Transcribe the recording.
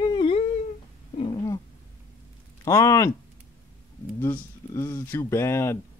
On! This is too bad.